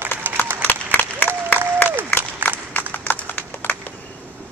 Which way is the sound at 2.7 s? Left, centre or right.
Left.